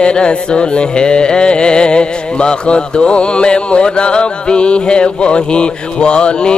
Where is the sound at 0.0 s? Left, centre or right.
Left.